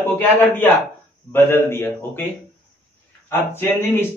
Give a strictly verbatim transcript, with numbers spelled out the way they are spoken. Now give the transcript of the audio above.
को क्या कर दिया, बदल दिया। ओके, अब चेंजिंग।